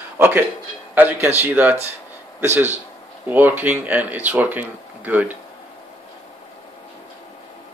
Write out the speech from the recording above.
Okay, as you can see that this is working and it's working good.